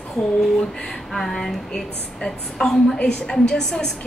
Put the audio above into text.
Cold, and it's oh my, I'm just so scared.